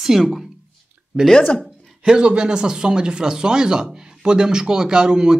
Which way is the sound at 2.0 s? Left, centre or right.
Centre.